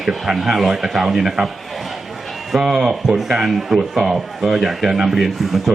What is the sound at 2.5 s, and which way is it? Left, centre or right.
Speech, centre.